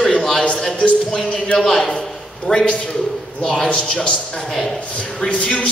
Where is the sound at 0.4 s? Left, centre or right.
Left.